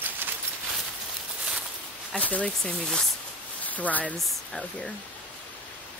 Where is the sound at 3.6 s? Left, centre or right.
Left.